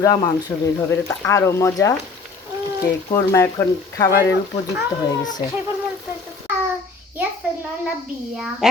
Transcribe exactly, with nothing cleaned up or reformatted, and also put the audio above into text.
পুরা মাংস বের হবে, এটা তো আরো মজা। কোরমা এখন খাবারের উপযুক্ত হয়ে গেছে। Io sono una via.